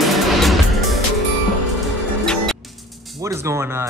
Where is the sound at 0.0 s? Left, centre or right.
Centre.